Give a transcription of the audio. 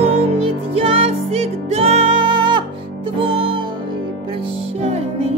Помнить я всегда твой прощальный.